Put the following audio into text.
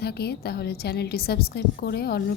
থাকে তাহলে চ্যানেলটি সাবস্ক্রাইব করে অল।